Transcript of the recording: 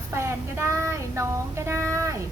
แฟนก็ได้ น้องก็ได้